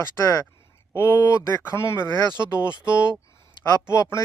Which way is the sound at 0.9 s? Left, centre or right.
Left.